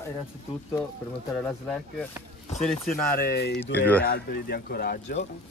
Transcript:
Innanzitutto, per montare la slack, selezionare i due alberi di ancoraggio.